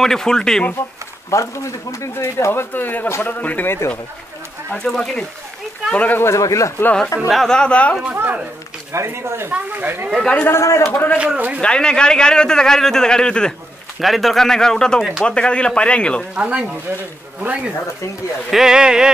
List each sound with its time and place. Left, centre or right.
0.0 s a man's voice: centre
1.3 s a man's voice: left
4.7 s a man's voice: centre
6.1 s speech: left
7.2 s a man's voice: centre
8.0 s speech: right
8.9 s speech: right
9.5 s speech: right
10.4 s speech: left
10.9 s a man's voice: left
11.1 s speech: right
11.6 s a man's voice: centre
13.9 s a man's voice: centre
16.3 s speech: centre